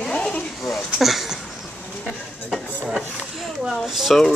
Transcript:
So.